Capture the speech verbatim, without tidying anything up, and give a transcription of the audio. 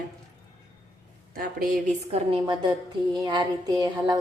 તો આપણે વિસ્કરની મદદથી આ રીતે હલાવ.